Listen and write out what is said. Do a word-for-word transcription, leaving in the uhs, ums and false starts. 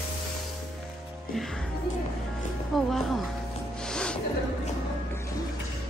Oh wow.